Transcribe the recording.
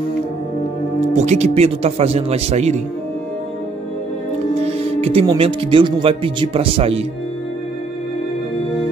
Por que que Pedro está fazendo elas saírem? Porque tem momento que Deus não vai pedir para sair.